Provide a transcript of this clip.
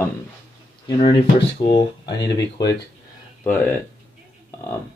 Getting ready for school. I need to be quick, but.